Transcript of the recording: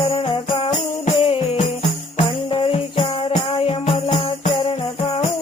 चरण पाहू दे, पंढरीच्या राय मला चरण पाहू.